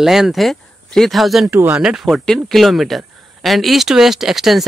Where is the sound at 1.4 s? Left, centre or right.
Right.